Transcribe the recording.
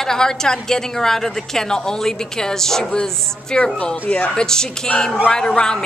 Had a hard time getting her out of the kennel only because she was fearful. Yeah. But she came right around me.